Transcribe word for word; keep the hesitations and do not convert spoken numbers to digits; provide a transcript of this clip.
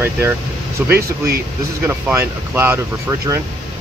Right there. So basically, this is gonna find a cloud of refrigerant.